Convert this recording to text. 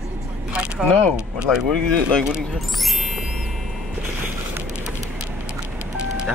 My coat. No, but like, what do you like? What do you?